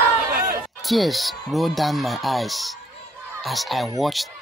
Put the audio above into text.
Tears rolled down my eyes as I watched.